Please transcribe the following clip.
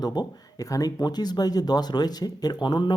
দেবো। এখানে এই 25 বাই যে 10 রয়েছে এর অনন্য।